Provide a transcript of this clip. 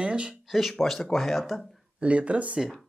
Resposta correta, letra C.